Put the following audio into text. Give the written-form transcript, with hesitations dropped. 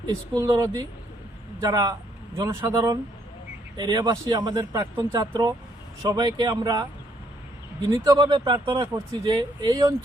School দরদি যারা জনসাধারণ, এরিয়াবাসী, আমাদের প্রাক্তন ছাত্র সবাইকে আমরা বিনীতভাবে প্রার্থনা করছি যে এই অঞ্চল।